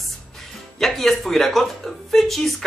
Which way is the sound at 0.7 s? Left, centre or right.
Centre.